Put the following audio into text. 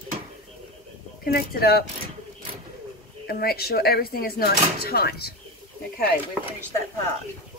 Connect it up and make sure everything is nice and tight. Okay, we've finished that part.